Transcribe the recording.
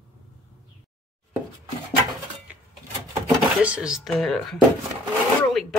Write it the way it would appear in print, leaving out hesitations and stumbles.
This is the really